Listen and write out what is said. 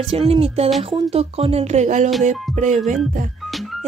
Versión limitada junto con el regalo de preventa.